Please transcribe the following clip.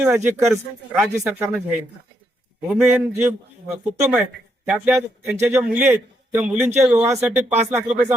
व्याजी कर्ज राज्य सरकारनं जाहीर करा. भूमिहीन जे कुटुंब आहे, त्यातल्या त्यांच्या ज्या मुली आहेत, त्या मुलींच्या विवाहासाठी 5 लाख रुपयाचा.